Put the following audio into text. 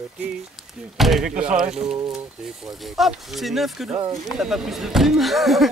Allez, j'ai que ça, hein. Hop, c'est neuf que de... T'as pas plus de plumes.